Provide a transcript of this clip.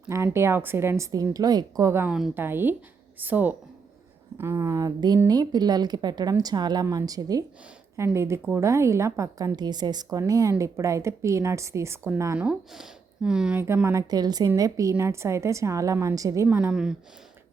Anti oxidants దీంట్లో ఎక్కువగా ఉంటాయి. సో దీన్ని పిల్లలకి పెట్టడం చాలా మంచిది. అండ్ ఇది కూడా ఇలా పక్కన తీసేసుకొని, అండ్ ఇప్పుడైతే పీనట్స్ తీసుకున్నాను. ఇక మనకు తెలిసిందే, పీనట్స్ అయితే చాలా మంచిది. మనం.